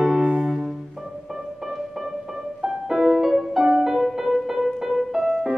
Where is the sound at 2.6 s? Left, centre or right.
Centre.